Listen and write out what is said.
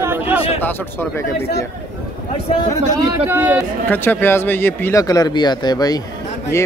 6700 रुपये का बिक गया। कच्चा प्याज में ये पीला कलर भी आता है भाई, ये।